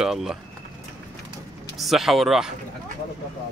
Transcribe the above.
شاء الله. الصحة والراحة.